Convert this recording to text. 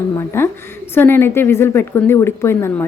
అనమాట. సో నేనైతే విజిల్ పెట్టుకుంది, ఉడికిపోయింది అనమాట.